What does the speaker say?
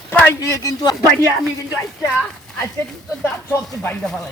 ভাই কিন্তু ভাই আমি কিন্তু আজকে কিন্তু দাঁত সব বাইন্দা ফেলাই।